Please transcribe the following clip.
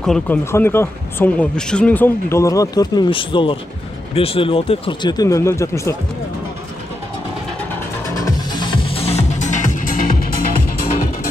Коробка механика, сомго 300 миң сом, долларга 4300 доллар. 556 47 00 74.